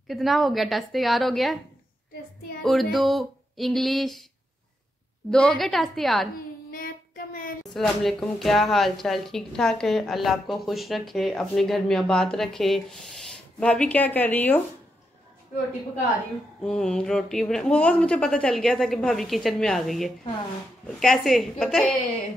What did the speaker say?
कितना हो गया टेस्ट तैयार हो गया? उर्दू, इंग्लिश दो हो गए टेस्ट तैयार। अस्सलाम वालेकुम, क्या हाल चाल? ठीक ठाक है। अल्लाह आपको खुश रखे, अपने घर में आबाद रखे। भाभी क्या कर रही हो? रोटी पका रही हूँ। रोटी बना, वो मुझे पता चल गया था कि भाभी किचन में आ गई है। हाँ। कैसे पता है?